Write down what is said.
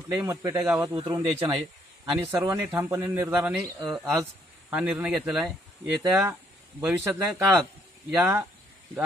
कुठल्याही मतपेट्या गावात उतरवून द्यायच्या नाही आणि सर्वांनी ठामपणे निर्धाराने आज हा निर्णय घेतलेला आहे. येत्या भविष्यातल्या काळात या.